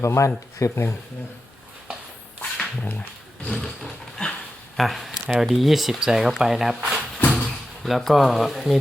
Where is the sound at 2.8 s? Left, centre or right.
Left.